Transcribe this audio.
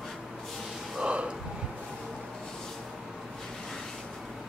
No.